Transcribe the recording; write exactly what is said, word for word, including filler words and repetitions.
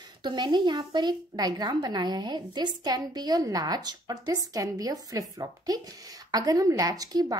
तो मैंने यहाँ पर एक डायग्राम बनाया है, this can be a latch और this can be a flip flop. ठीक, अगर हम लैच की बात